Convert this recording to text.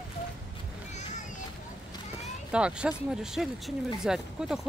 Так, сейчас мы решили что-нибудь взять. Какую-то.